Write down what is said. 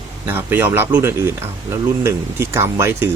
นะครับ ไปยอมรับรุ่นอื่นๆอ้าวแล้วรุ่นหนึ่งที่กำไว้ถือ